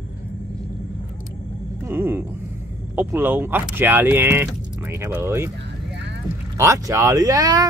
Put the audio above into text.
Úc luôn, Australia. Mày hả bưởi? Australia.